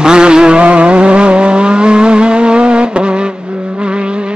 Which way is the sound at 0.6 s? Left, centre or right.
Right.